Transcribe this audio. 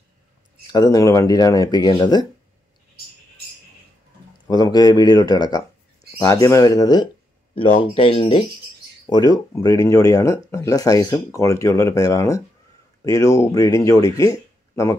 അത് നിങ്ങൾ വണ്ടിയിലാണ് ഏൽപ്പിക്കേണ്ടത്. അപ്പോൾ നമുക്ക് വീഡിയോയിലോട്ട് കിടക്കാം. ആദ്യമായി വരുന്നത് ലോങ് ടൈലിന്റെ ഒരു ബ്രീഡിംഗ് ജോഡിയാണ്. നല്ല സൈസും ക്വാളിറ്റിയുള്ളൊരു പെയറാണ്. ഈ ഒരു ബ്രീഡിംഗ് ജോഡിക്ക് നമുക്ക്